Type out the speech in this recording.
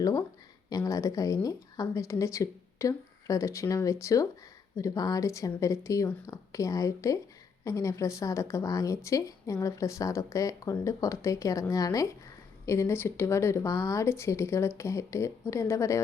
ഉള്ളൂ. ഞങ്ങളത് കഴിഞ്ഞ് അമ്പലത്തിന്റെ ചുറ്റും പ്രദക്ഷിണം വെച്ചു. ഒരുപാട് ചെമ്പരത്തിയും ഒക്കെ ആയിട്ട് അങ്ങനെ പ്രസാദമൊക്കെ വാങ്ങിച്ച് ഞങ്ങൾ പ്രസാദമൊക്കെ കൊണ്ട് പുറത്തേക്ക് ഇറങ്ങുകയാണ്. ഇതിന്റെ ചുറ്റുപാട് ഒരുപാട് ചെടികളൊക്കെ ആയിട്ട് ഒരു എന്താ പറയുക.